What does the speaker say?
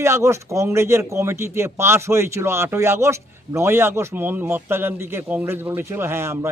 August কংগ্রেসের কমিটিতে পাশ হয়েছিল 8ই আগস্ট, 9ই আগস্ট মহাত্মা গান্ধীকে কংগ্রেস বলেছিল হ্যাঁ আমরা।